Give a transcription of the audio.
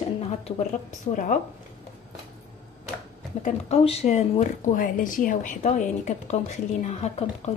انها تورق بسرعة. ما كنبقاوش نورقوها على جهة وحده، يعني كنبقاو مخلينها هكا، نبقاو.